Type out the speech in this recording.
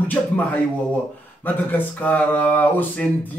Jat mahay wawa. Madagascar, Océan Indien,